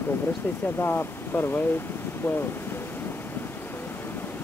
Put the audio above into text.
Обръщай се, я дава първа и поема.